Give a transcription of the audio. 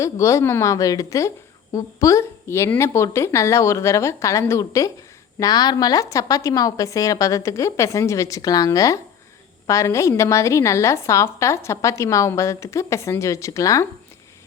கோதுமை மாவை எடுத்து உப்பு எண்ணெய் போட்டு நல்லா ஒரு தடவை கலந்து விட்டு நார்மலாக சப்பாத்தி மாவு பிசைகிற பதத்துக்கு பிசைஞ்சு வச்சுக்கலாங்க. பாருங்கள், இந்த மாதிரி நல்லா சாஃப்டாக சப்பாத்தி மாவு பதத்துக்கு பிசைஞ்சு வச்சுக்கலாம்.